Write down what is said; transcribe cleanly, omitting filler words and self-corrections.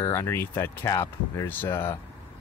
Underneath that cap, there's